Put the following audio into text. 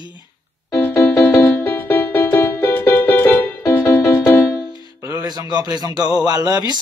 Please don't go, please don't go, I love you.